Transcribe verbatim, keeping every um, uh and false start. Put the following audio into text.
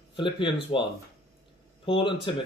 Philippians one. Paul and Timothy.